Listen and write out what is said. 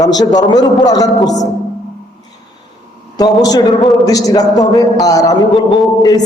কারণ সে ধর্মের উপর আঘাত করছে। তো অবশ্যই এটার উপর দৃষ্টি রাখতে হবে। আর আমি বলবো এই।